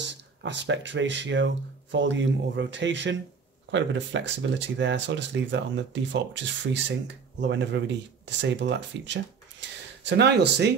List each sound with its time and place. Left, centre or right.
0.0 s speech: right
4.4 s speech: right